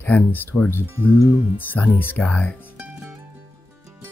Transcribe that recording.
Tends towards blue and sunny skies.